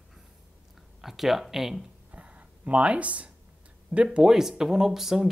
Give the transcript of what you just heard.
Aqui, ó, em mais. Depois eu vou na opção